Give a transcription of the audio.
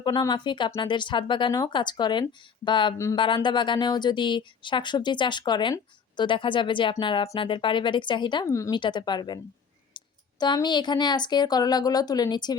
মাফিক আপনাদের ছাদ বাগানেও কাজ করেন বা বারান্দা বাগানেও যদি শাকসবজি চাষ করেন, তো দেখা যাবে যে আপনারা আপনাদের পারিবারিক চাহিদা মিটাতে পারবেন। তো আমি এখানে আজকে করলাগুলো তুলে নিচ্ছি।